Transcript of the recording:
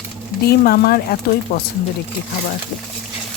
ডিম আমার এতই পছন্দের একটি খাবার।